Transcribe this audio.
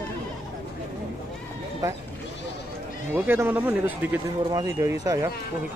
Oke teman-teman, itu sedikit informasi dari saya.